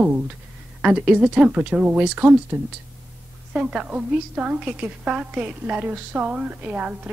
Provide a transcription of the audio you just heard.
And is the temperature always constant? Senta, ho visto anche che fate l'aerosol e altre.